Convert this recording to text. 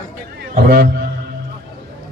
আমরা।